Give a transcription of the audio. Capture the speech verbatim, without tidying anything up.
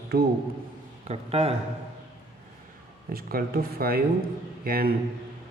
Two ಕರೆಕ್ಟಾ? Equal to five n.